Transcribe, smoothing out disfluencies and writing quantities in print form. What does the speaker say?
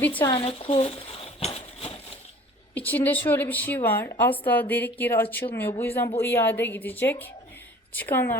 Bir tane kulp. İçinde şöyle bir şey var. Asla delik yeri açılmıyor. Bu yüzden bu iade gidecek. Çıkanlar.